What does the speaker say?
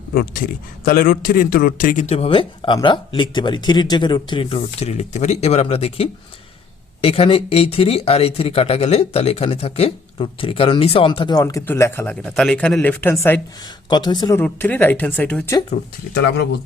Root three. তাহলে root three into root three কিন্তু এভাবে আমরা লিখতে পারি। থ্রির জায়গায় root three into root three লিখতে পারি। এবার আমরা দেখি, এখানে এই থ্রি আর এই থ্রি কাটা গেলে তাহলে এখানে থাকে রুট থ্রি, কারণ নিচে ওয়ান থাকে, ওয়ান কিন্তু লেখা লাগে না। তাহলে এখানে left hand side কত হয়েছিল? Root three. Right hand side হচ্ছে রুট থ্রি। তাহলে আমরা বলতে